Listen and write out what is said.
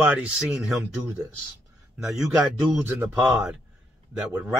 Everybody's seen him do this. Now, you got dudes in the pod that would